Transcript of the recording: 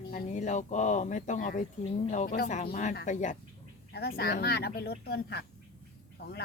อันนี้เราก็ไม่ต้องเอาไปทิ้ง เราก็สามารถประหยัด แล้วก็สามารถเอาไปลดต้นผัก ของเรา